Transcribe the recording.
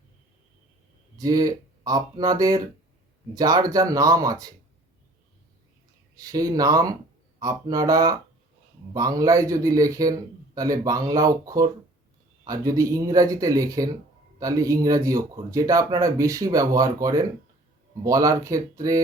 যে আপনাদের যার যা নাম আছে সেই নাম আপনারা বাংলায় যদি লেখেন তাহলে বাংলা অক্ষর, আর যদি ইংরাজিতে লেখেন তাহলে ইংরাজি অক্ষর, যেটা আপনারা বেশি ব্যবহার করেন বলার ক্ষেত্রে।